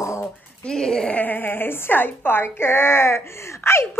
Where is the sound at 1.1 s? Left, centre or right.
Left.